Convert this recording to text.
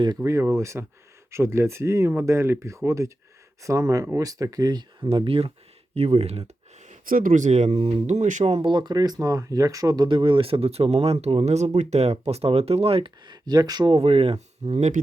Як виявилося, що для цієї моделі підходить саме ось такий набір і вигляд. Все, друзі, думаю, що вам було корисно. Якщо додивилися до цього моменту, не забудьте поставити лайк. Якщо ви не